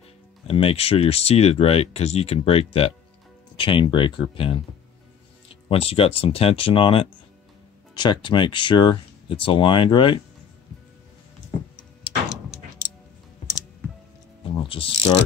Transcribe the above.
And make sure you're seated right, because you can break that chainbreaker pin. Once you got some tension on it, check to make sure it's aligned right. And we'll just start